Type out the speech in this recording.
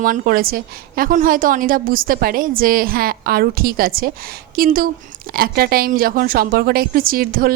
প্রমাণ করেছে। এখন হয়তো অনিধা বুঝতে পারে যে হ্যাঁ, আরু ঠিক আছে, কিন্তু একটা টাইম যখন সম্পর্কটা একটু চিড় ধরলে।